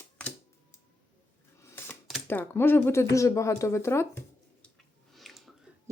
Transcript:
Так, може бути дуже багато витрат.